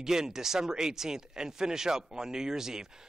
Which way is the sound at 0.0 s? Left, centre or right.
Centre.